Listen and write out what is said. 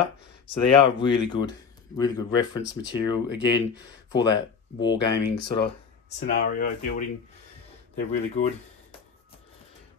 So they are really good reference material, again, for that wargaming sort of scenario building. They're really good.